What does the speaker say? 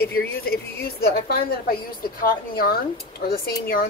If you use the, I find that if I use the cotton yarn or the same yarn